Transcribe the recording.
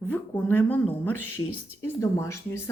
Виконуємо номер 6 із домашньої.